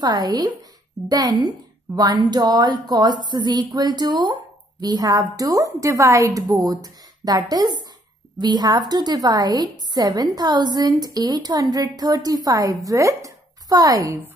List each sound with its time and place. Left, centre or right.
0.0 s a woman's voice: right